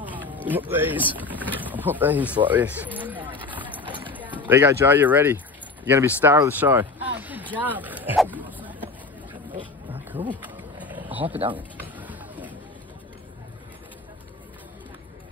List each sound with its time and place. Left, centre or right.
0.1 s speech: centre
9.8 s bee: right
10.4 s wild animals: centre
11.2 s speech: right
11.8 s a sound: centre